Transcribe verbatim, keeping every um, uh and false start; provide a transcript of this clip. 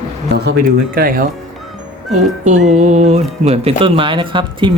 เราเข้าไปดูใกล้ๆเขา โอ้โหเหมือนเป็นต้นไม้นะครับที่